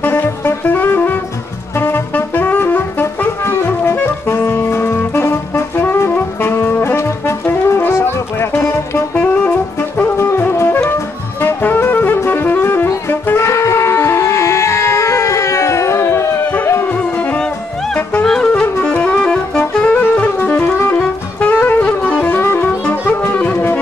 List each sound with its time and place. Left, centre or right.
0.0 s saxophone: left
1.8 s music: left
6.8 s music: left
10.1 s music: left
11.4 s music: left
12.3 s saxophone: left
13.4 s a sound: left
18.2 s music: centre
18.5 s saxophone: left
19.6 s music: left
20.9 s saxophone: left
22.4 s music: left
23.3 s music: left